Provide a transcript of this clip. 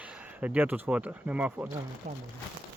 Де тут фото? Нема фото. Вон, там.